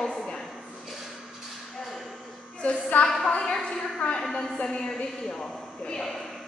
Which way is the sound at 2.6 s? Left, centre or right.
Left.